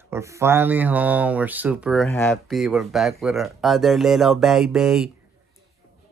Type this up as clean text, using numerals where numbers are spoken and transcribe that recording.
We're finally home. We're super happy. We're back with our other little baby.